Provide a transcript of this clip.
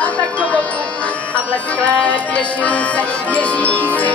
Tak do boku a v lesklé pěšince běží si.